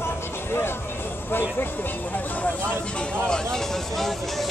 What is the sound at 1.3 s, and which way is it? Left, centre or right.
Speech, left.